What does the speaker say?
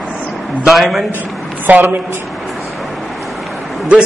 Diamond format. This.